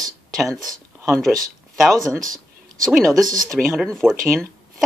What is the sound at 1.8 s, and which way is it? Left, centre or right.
Speech, centre.